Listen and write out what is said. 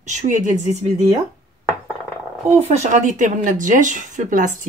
شوية ديال الزيت بلديه، وفاش غادي يطيب لنا الدجاج في البلاستيك.